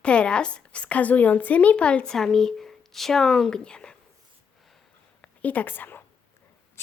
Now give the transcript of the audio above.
Teraz wskazującymi palcami ciągniemy. I tak samo.